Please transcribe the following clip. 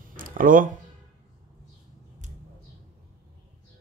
Alo.